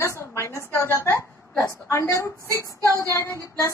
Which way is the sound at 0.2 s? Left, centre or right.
Left.